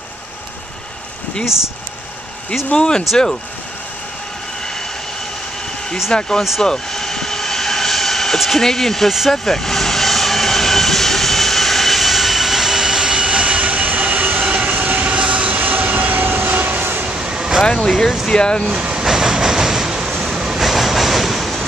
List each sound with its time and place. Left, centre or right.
1.4 s speech: centre
2.7 s speech: centre
6.1 s speech: centre
6.6 s vehicle: centre; by 16.4 s right
16.4 s vehicle: right
17.0 s a sound: centre
17.8 s speech: centre
18.3 s speech: centre
18.8 s vehicle: centre
19.0 s train: centre
20.1 s vehicle: centre
20.3 s train: centre